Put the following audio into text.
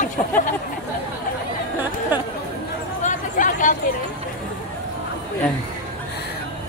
Yan.